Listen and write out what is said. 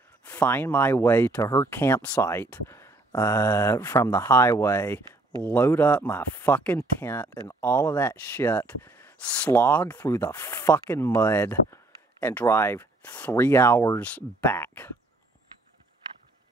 Find my way to her campsite from the highway, load up my fucking tent and all of that shit, slog through the fucking mud, and drive 3 hours back.